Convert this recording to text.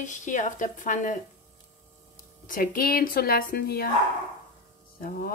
Hier auf der Pfanne zergehen zu lassen hier. So.